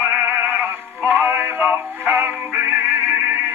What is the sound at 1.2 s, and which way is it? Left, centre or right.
Synthetic singing, right.